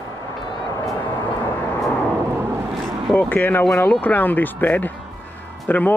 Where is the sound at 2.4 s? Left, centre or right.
Right.